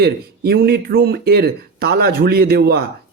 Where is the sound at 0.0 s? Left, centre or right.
Right.